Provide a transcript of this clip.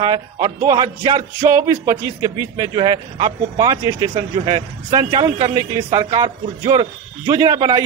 है और 2024-25 के बीच में जो है आपको 5 स्टेशन जो है संचालन करने के लिए सरकार पुरजोर योजना बनाई।